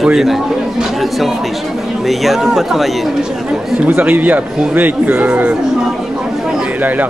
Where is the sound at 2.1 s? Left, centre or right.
Centre.